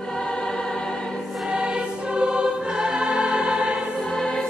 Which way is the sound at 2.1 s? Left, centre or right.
Right.